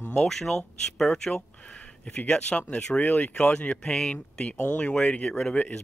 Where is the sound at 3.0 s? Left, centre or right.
Left.